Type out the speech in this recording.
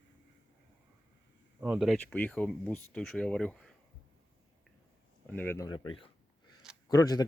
О, до речі, поїхав бус той, що я варив. Не видно, вже приїхав. Коротше, так.